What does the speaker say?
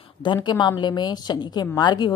धन के मामले में शनि के मार्गी।